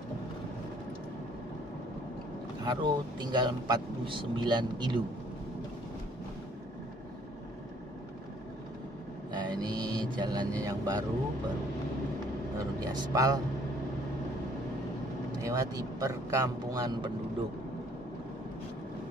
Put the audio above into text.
Karo tinggal 49 kilo. Nah, ini jalannya yang baru diaspal, lewati perkampungan penduduk.